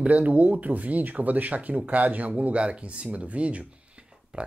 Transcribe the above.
Lembrando outro vídeo que eu vou deixar aqui no card em algum lugar aqui em cima do vídeo, para